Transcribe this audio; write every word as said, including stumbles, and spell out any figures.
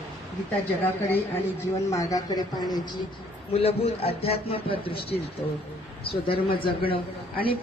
गीता जगाकडे आणि जीवन मार्गाकडे पाहण्याची मूलभूत अध्यात्मपर दृष्टी देतो. स्वधर्म जगणं आणि.